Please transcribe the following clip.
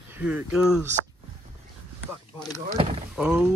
Here it goes. Fucking bodyguard. Oh.